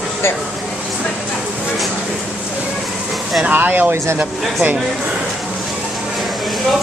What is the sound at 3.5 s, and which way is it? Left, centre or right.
Speech, right.